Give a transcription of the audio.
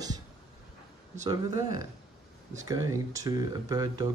It's over there. It's going to a bird dog.